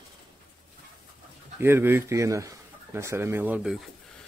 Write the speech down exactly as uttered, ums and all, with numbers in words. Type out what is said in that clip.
Yer böyükdür, yenə nəsə eləmək olar böyük.